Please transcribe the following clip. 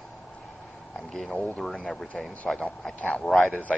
I'm getting older and everything, so I can't ride as I